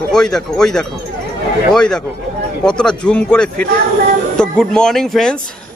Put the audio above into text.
ওই দেখো, ওই দেখো, ওই দেখো কতটা ঝুম করে ফেটে। তো good morning friends.